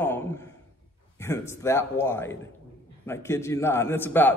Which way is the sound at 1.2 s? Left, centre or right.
Centre.